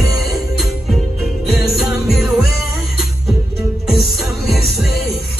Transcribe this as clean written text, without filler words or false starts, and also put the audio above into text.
Let some get wet and some get slick.